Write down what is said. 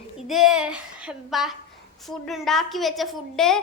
ഇത് ഫുഡ് ഉണ്ടാക്കി വെച്ച ഫുഡ്.